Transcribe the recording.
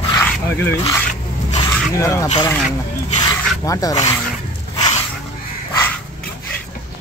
பரவாயில்ல பரவாயில்ல, அண்ணா மாட்ட வராங்க அண்ணா.